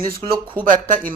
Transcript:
জিনিসগুলো খুব একটা।